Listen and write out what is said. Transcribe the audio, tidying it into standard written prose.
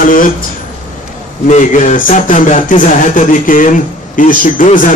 Előtt, még szeptember 17-én is Gőzen.